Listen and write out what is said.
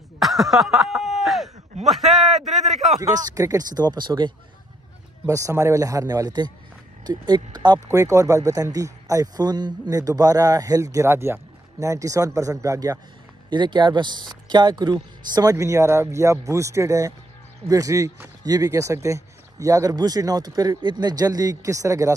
मैं धीरे धीरे का क्रिकेट से तो वापस हो गए, बस हमारे वाले हारने वाले थे। तो एक आपको एक और बात बतानी थी, आईफोन ने दोबारा हेल्थ गिरा दिया, 97% पे आ गया। ये देखिए यार, बस क्या करूँ समझ भी नहीं आ रहा। या बूस्टेड है बैटरी, ये भी कह सकते हैं, या अगर बूस्टेड ना हो तो फिर इतने जल्दी किस तरह गिरा।